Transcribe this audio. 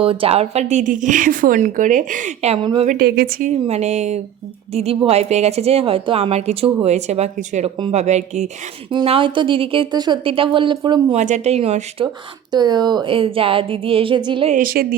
যাওয়ার পর দিদিকে ফোন করে এমনভাবে ডেকেছি, মানে দিদি ভয় পেয়ে গেছে যে হয়তো আমার কিছু হয়েছে বা কিছু এরকমভাবে আর কি। না হয়তো দিদিকে তো সত্যিটা বললে পুরো মজাটাই নষ্ট। তো যা দিদি এসেছিলো, এসে।